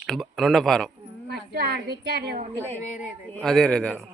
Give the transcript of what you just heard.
రెండో ఫారం. అదే రేదా.